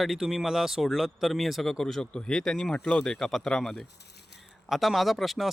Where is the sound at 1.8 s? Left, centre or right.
Centre.